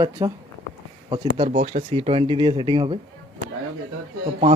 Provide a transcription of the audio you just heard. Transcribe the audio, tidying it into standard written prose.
আচ্ছা, অসিতদার বক্সটা C20 দিয়ে সেটিং হবে। তো।